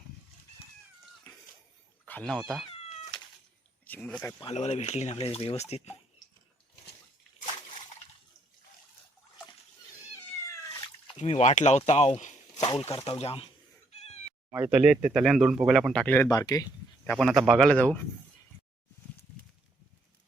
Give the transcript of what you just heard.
खालना होता. चिंबलं काय पालवायला भेटली ना आपल्याला व्यवस्थित. तुम्ही वाट लावताव, चाऊल करताव जाम. माझे तले आहेत, ते तल्यान दोन पोगल्या पण टाकलेले आहेत बारके, ते आपण आता बघायला जाऊ.